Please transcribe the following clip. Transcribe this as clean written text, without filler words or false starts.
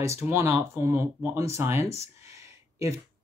To one art form or one science. If